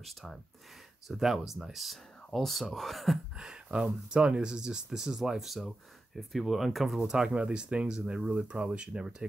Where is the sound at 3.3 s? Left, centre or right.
Centre.